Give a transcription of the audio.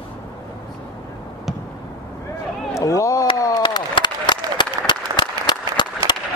الله.